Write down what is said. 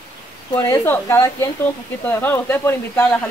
Por eso, cada quien tuvo un poquito de error. Usted por invitarla a